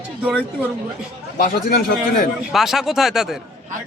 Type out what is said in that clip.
ধরাইতে পারবো ভাই। বাসা চিনেন, সব চিনেন? বাসা কোথায় তাদের?